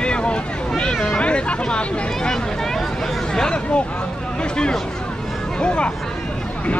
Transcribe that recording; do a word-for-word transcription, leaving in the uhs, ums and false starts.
Wereld een rit gemaakt door de tram zelf mocht besturen. Hoera!